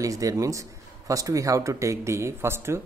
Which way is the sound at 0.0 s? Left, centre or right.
Right.